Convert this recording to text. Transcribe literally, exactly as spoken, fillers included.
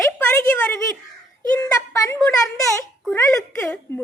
பருகி வருவீர். இந்த பண்புணர்ந்தே குறளுக்கு.